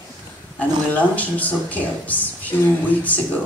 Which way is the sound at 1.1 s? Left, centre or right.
Centre.